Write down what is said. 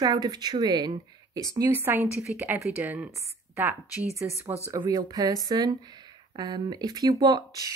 Shroud of Turin, it's new scientific evidence that Jesus was a real person. If you watch